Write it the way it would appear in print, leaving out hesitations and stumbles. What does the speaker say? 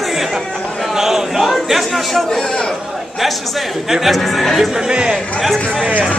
No, that's not Shoko. That's Shazam. That's Kazam. Different man. That's Different man.